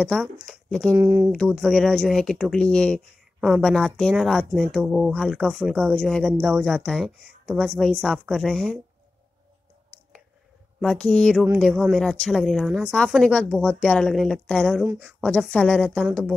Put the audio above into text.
था, लेकिन दूध वगैरह जो है किट्टू के लिए बनाते हैं ना रात में, तो वो हल्का फुल्का जो है गंदा हो जाता है, तो बस वही साफ़ कर रहे हैं। बाकी रूम देखो मेरा अच्छा लगने लगा ना, साफ़ होने के बाद बहुत प्यारा लगने लगता है ना रूम, और जब फैला रहता है ना तो।